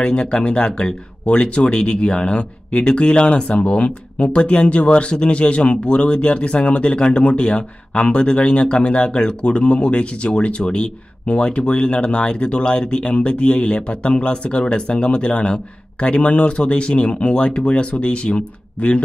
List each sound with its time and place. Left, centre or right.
0.0 s speech: left